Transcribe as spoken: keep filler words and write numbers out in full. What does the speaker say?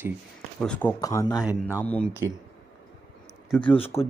थी, उसको खाना है नामुमकिन, क्योंकि उसको।